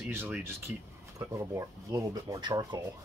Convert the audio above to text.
Easily just keep put a little bit more charcoal.